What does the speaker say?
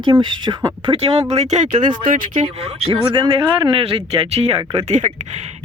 Потім що? Потім облетять листочки і буде негарне життя, чи як? От як?